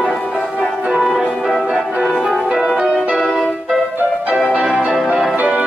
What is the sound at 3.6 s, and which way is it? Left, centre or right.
Music, centre.